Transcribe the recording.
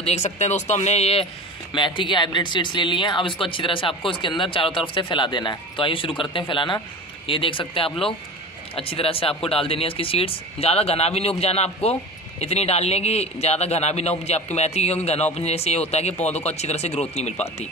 देख सकते हैं दोस्तों, हमने ये मेथी के हाइब्रिड सीड्स ले लिए हैं। अब इसको अच्छी तरह से आपको इसके अंदर चारों तरफ से फैला देना है। तो आइए शुरू करते हैं फैलाना। ये देख सकते हैं आप लोग, अच्छी तरह से आपको डाल देनी है इसकी सीड्स। ज़्यादा घना भी नहीं उपजाना आपको, इतनी डालने की ज़्यादा घना भी ना उपजे आपकी मेथी, क्योंकि घना उपजने से ये होता है कि पौधों को अच्छी तरह से ग्रोथ नहीं मिल पाती।